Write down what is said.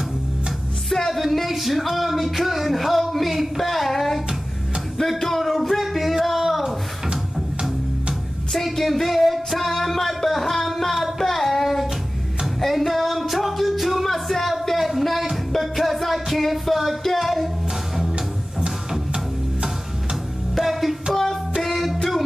Seven Nation Army couldn't hold me back. They're gonna rip it off, taking their time right behind my back. And now I'm talking to myself at night because I can't forget. Back and forth and through.